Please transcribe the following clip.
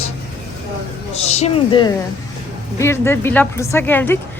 Şimdi bir de Billa Plus'a geldik.